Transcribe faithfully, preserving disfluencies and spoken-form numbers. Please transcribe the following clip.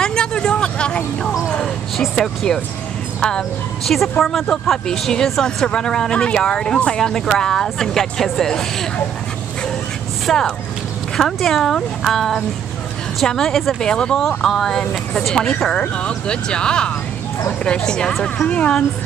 Another dog, I know. She's so cute. Um, she's a four-month-old puppy. She just wants to run around in the yard and play on the grass and get kisses. So, come down. Um, Gemma is available on the twenty-third. Oh, good job. Look at her, she knows her commands.